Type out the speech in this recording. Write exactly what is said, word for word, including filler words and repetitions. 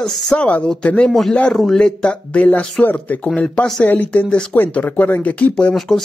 Sábado tenemos la ruleta de la suerte con el pase élite en descuento. Recuerden que aquí podemos conseguir